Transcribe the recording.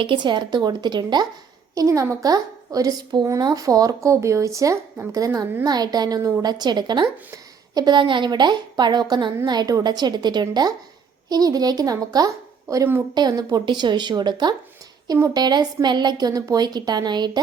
ചേർത്ത് കൊടുത്തിട്ടുണ്ട്. ഇനി നമുക്ക് ഒരു സ്പൂണോ ഫോർക്കോ ഉപയോഗിച്ച് നമുക്കിത് നന്നായിട്ട് തന്നെ ഒന്ന് ഉടച്ചെടുക്കണം. ഇപ്പോൾ ഇതാ ഞാനിവിടെ പഴമൊക്കെ നന്നായിട്ട് ഉടച്ചെടുത്തിട്ടുണ്ട്. ഇനി ഇതിലേക്ക് നമുക്ക് ഒരു മുട്ടയൊന്ന് പൊട്ടിച്ചൊഴിച്ച് കൊടുക്കാം. ഈ മുട്ടയുടെ സ്മെല്ലൊക്കെ ഒന്ന് പോയി കിട്ടാനായിട്ട്.